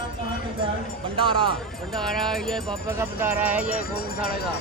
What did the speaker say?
भंडारा। भंडारा, ये बाबा का भंडारा है, ये गौशाला का।